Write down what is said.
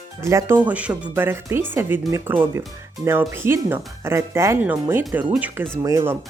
Для того, щоб вберегтися від мікробів, необхідно ретельно мити ручки з милом.